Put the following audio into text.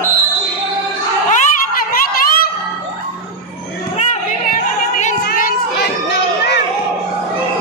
Ay, ang kamot, ah! Grabe, meron. Friends, friends, friends, na.